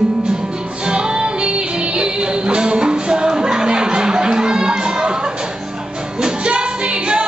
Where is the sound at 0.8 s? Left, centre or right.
Right.